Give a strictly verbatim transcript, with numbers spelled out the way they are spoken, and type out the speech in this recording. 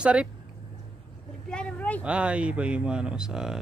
Sarip? Ay, bagaimana Mas Arif?